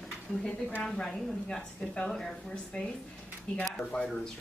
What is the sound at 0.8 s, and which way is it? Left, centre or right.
A woman's voice, centre.